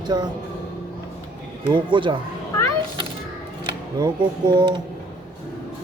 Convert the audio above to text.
자, 요거 꽂아. 요거 꽂고.